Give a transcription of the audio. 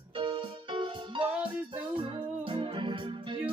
Lord is new. You.